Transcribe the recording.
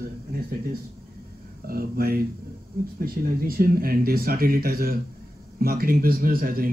Anesthetist by specialization, and they started it as a marketing business, as an